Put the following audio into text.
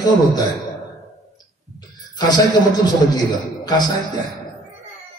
कौन होता है? कासाई का मतलब समझिएगा, कासाई क्या है?